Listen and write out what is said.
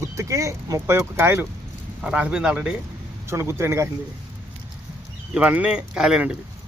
గుత్తికి 31 కాయలు రాలిపోయింది ఆల్రెడీ. చూడండి గుత్తి రెండు కాసింది. ఇవన్నీ కాయలేనండి ఇవి.